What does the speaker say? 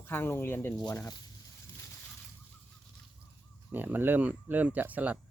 ข้างโรงเรียนเด่นวัวนะครับ เนี่ยมันเริ่มจะสลัด